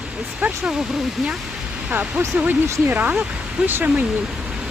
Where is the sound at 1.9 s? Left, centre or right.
Right.